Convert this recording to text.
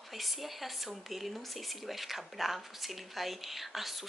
Vai ser a reação dele, não sei se ele vai ficar bravo, se ele vai assustar.